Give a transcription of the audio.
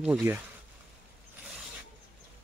पहुंच गया।